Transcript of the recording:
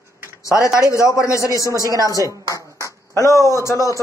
सारे ताड़ी बजाओ परमेश्वर यीशु मसीह के नाम से। हेलो, चलो।